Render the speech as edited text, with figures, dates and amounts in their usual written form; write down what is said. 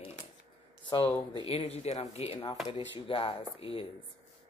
So the energy that I'm getting off of this, you guys, is